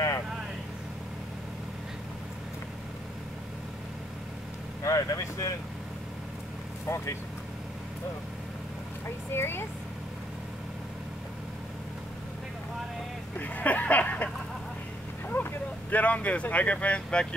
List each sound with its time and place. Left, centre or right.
4.8 s vehicle: left
6.9 s speech: left
9.3 s speech: left
13.4 s a sound: left
15.2 s speech: left